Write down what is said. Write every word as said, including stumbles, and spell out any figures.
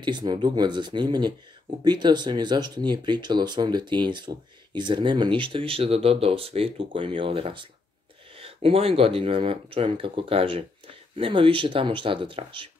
Pritisnuo dugmac za snimanje, upitao sam je zašto nije pričala o svom detinjstvu i zar nema ništa više da doda o svetu u kojem je odrasla. U mojim godinama, čujem kako kaže, nema više tamo šta da tražim.